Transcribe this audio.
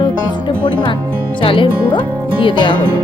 কিছুটা পরিমাণ চালের গুঁড়ো দিয়ে দেওয়া হলো।